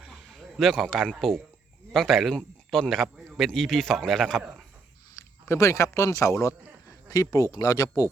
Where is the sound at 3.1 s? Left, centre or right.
Centre.